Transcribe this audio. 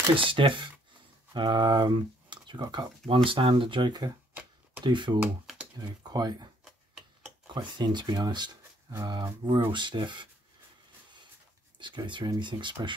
A bit stiff. So we've got to cut one standard Joker. Do feel, you know, quite thin, to be honest. Real stiff. Let's go through anything special.